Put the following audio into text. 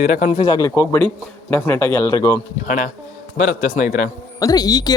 Confuse ಆಗ್ಲಿಕ್ಕೆ ಹೋಗಬೇಡಿ. ಡೆಫಿನೆಟಾಗಿ ಎಲ್ರಿಗೂ ಹಣ ಬರುತ್ತೆ ಸ್ನೇಹಿತರೆ. ಅಂದರೆ ಈ.